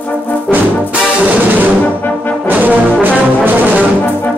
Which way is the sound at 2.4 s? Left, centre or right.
Right.